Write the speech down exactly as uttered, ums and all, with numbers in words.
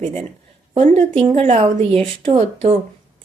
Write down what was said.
ಒಪ್ಪಿದನು. ಒಂದು ತಿಂಗಳಾವುದು ಎಷ್ಟು ಹೊತ್ತು?